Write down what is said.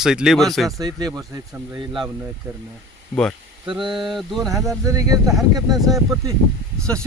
सहित, लेबर सहित. माणसासहित, लेबर सहित समजा हे लावणं करणं. तर 2000 जरी गेलं तर हरकत नाही साहेब, पण ती सस्य.